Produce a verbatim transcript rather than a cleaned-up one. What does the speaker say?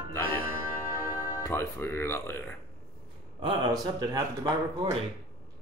Not yet. Probably figure it out later. Uh-oh, something happened to my recording.